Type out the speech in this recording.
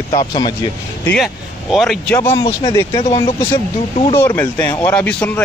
आप समझिए, ठीक है। और जब हम उसमें देखते हैं तो हम लोग को सिर्फ 2 डोर मिलते हैं। और अभी सुन रहे